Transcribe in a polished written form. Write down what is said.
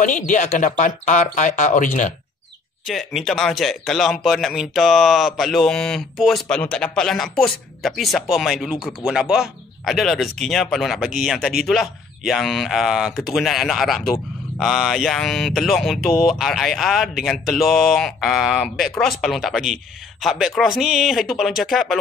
Ni dia akan dapat RIR original. Cik, minta maaf cik. Kalau hampa nak minta Pak Long post, Pak Long tak dapatlah nak post. Tapi siapa main dulu ke kebun Abah, adalah rezekinya Pak Long nak bagi yang tadi itulah. Yang keturunan anak Arab tu. Yang telur untuk RIR dengan telur back cross, Pak Long tak bagi. Hak back cross ni, hari tu Pak Long cakap, Pak Long